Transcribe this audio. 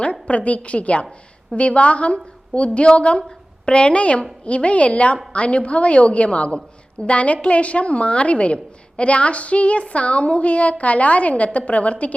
പ്രതീക്ഷിക്കാം. വിവാഹം, ഉദ്യോഗം, പ്രണയം ഇവയെല്ലാം അനുഭവയോഗ്യമാകും. ധനക്ലേശം മാറിവരും. രാഷ്ട്രീയ, സാമൂഹിക, കലാരംഗത്ത് പ്രവർത്തിക്കുന്ന.